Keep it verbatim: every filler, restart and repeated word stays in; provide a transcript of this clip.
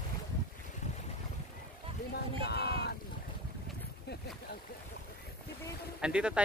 Limang daan. Andito tayo.